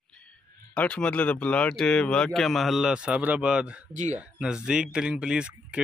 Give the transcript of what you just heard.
8 मरले दा प्लाट है, वाक़या मोहल्ला साबराबाद। जी हाँ। नज़दीक तरीन पुलिस।